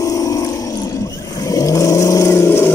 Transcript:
(no speech)